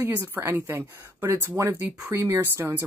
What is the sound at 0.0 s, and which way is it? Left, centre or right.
Speech, right.